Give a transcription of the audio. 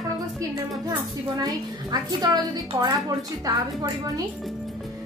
ଆପଣଙ୍କ ସ୍କିନ୍ରେ ମଧ୍ୟ ଆସିବ ନାହିଁ। ଆଖି ତଳ ଯଦି କଳା ପଡୁଛି, ତା ବି ପଡ଼ିବନି।